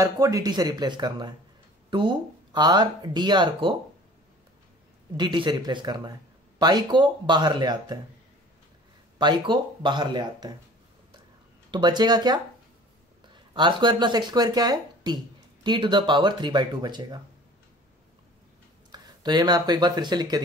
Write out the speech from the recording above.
को dt से replace करना है, 2r dr को dt से रिप्लेस करना है। पाई को बाहर ले आते हैं, पाई को बाहर ले आते हैं, तो बचेगा क्या? R square plus x square क्या है? T, t to the power 3/2 बचेगा। तो ये मैं आपको एक बार फिर से लिख के।